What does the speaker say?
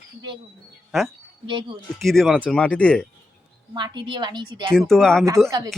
বেগুন। হ্যাঁ? বেগুন। কি দিয়ে বানাচ্ছেন? মাটি দিয়ে? মাটি দিয়ে বানিয়েছি। কিন্তু আমি তো।